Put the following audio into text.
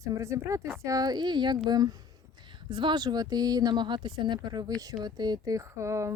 Цим розібратися і якби зважувати і намагатися не перевищувати тих.